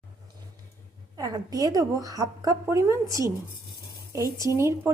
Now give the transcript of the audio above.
দিয়ে দেবো half cup পরিমাণ চিনি। এই চিনির।